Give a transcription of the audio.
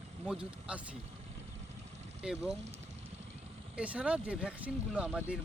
মজুদ আছে। এবং এছাড়া যে ভ্যাকসিনগুলো আমাদের